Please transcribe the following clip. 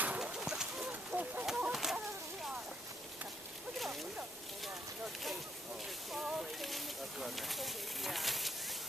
They're so much better than we are. Look at them, look at them. I know. No, Tate. Those are Tate's ladies. Tall, thin, That's what I meant. beautiful ladies. Yeah.